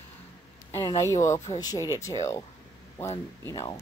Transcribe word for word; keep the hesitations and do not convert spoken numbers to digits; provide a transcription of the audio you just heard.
And I know you will appreciate it too. When, you know,